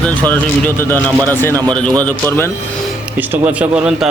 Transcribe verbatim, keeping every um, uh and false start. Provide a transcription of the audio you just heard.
সরাসরি ভিডিওতে দেওয়া নাম্বার আছে, নাম্বারে যোগাযোগ করবেন, স্টক ব্যবসা করবেন। তার।